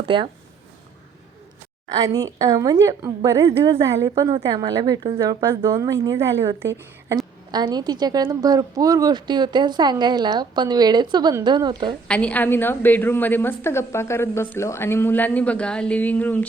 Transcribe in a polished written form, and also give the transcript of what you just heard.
होत्या. आणि म्हणजे बरेच दिवस झाले पण होते आम्हाला भेटून, जवळपास 2 महिने झाले होते. आणि आणि तिच्याकडनं भरपूर गोष्टी होत्या सांगायला, पण वेळेचं बंधन होतं. आणि आम्ही ना बेडरूममध्ये मस्त गप्पा करत बसलो आणि मुलांनी बघा लिव्हिंग रूमची.